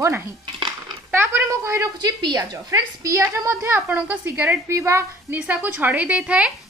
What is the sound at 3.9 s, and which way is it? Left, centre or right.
Speech, right.